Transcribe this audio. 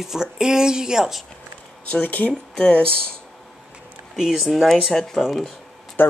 For anything else. So they came with these nice headphones. They're